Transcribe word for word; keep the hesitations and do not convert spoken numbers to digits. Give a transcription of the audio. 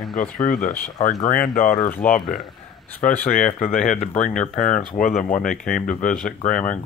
And go through this. Our granddaughters loved it, especially after they had to bring their parents with them when they came to visit Grandma and